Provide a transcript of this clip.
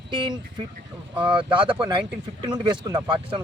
దాదాపు 1950 నుండి వేసుకుందాం. 47.